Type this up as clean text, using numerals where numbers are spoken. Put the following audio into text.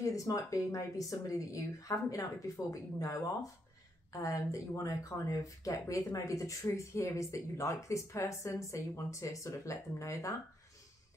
This might be maybe somebody that you haven't been out with before but you know of, that you want to kind of get with. And maybe the truth here is that you like this person, so you want to sort of let them know that.